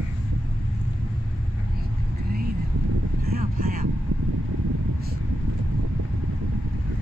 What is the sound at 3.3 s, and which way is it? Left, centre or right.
Vehicle, right.